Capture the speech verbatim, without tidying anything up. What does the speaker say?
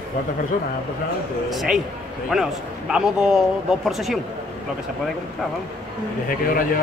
¿Cuántas personas aproximadamente? Seis. Bueno, vamos dos, dos por sesión, lo que se puede comprar, vamos. ¿Desde qué hora lleva?